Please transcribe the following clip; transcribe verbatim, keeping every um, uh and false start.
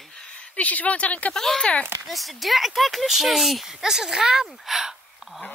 Lucius, woont daar een kabouter? Ja, dat is de deur. En kijk, Lucius, Nee. Dat is het raam. Oh.